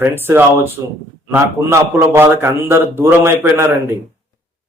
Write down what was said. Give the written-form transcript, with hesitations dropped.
Friends కావచ్చు, నాకున్న అప్పుల బాధకు అందరు దూరం అయిపోయినారండి.